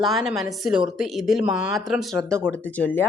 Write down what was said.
അള്ളാഹിനെ മനസ്സിലോർത്ത് ഇതിൽ മാത്രം ശ്രദ്ധ കൊടുത്ത് ചൊല്ലുക.